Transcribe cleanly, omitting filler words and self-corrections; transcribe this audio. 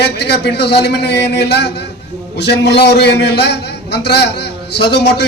ವೈಯಕ್ತಿಕ ಪಿಂಟು ಸಾಲಿಮನ್ ಏನೂ ಇಲ್ಲ, ಹುಸೇನ್ ಮುಲ್ಲಾ ಅವರು ಏನೂ ಇಲ್ಲ. ನಂತರ ಸದು ಮಟ್ಟು.